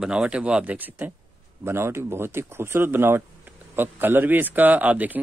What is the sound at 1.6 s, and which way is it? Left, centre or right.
Speech, right.